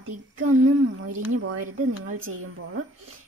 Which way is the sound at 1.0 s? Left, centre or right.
Right.